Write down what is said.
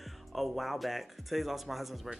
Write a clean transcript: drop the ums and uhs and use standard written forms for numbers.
A while back. Today's also my husband's birthday.